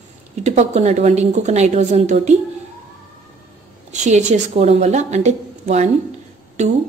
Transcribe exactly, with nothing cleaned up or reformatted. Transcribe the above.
ఇటుపక్క ఉన్నటువంటి ఇంకొక నైట్రోజన్ తోటి షేర్ చేసుకోవడం వల్ల, అంటే వన్ టూ.